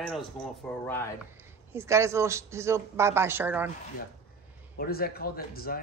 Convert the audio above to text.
Going for a ride. He's got his little bye-bye shirt on. Yeah. What is that called, that design?